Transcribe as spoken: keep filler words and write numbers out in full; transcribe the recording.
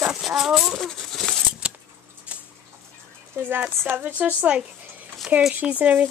Stuff out. There's that stuff. It's just like care sheets and everything.